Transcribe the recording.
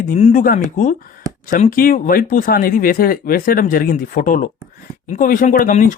నిండుగా మీకు చమ్కీ వైట్ పూస అనేది వేసేయడం జరిగింది ఫోటోలో. ఇంకో విషయం కూడా గమనించుకో.